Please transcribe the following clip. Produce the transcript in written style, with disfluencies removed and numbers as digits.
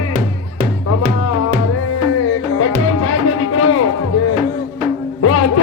તમારે પટેલ સાહેબનો દીકરો.